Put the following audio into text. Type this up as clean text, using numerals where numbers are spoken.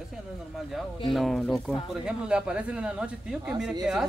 Eso ya no es normal ya. No, loco. Por ejemplo, le aparece en la noche, tío, que mire qué hace.